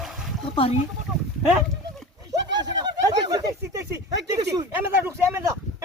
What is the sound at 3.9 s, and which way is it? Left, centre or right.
Speech, right.